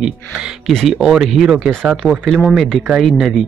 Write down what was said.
किसी और हीरो के साथ वो फिल्मों में दिखाई न दी।